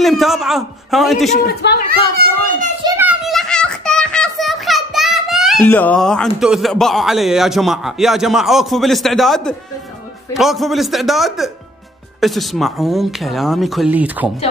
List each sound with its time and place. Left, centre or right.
0.0 s speech: centre
1.3 s speech: left
1.9 s a child's voice: right
2.8 s a sound: centre
10.3 s speech: centre